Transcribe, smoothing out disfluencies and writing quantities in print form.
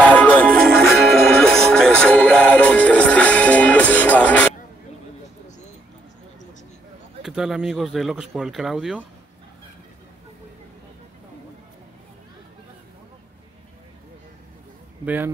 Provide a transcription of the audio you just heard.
En ridículo, me sobraron testículos. ¿Qué tal, amigos de Locos por el Claudio? Vean.